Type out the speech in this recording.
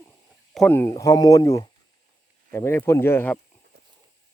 พ่นฮอร์โมนอยู่ แต่ไม่ได้พ่นเยอะครับ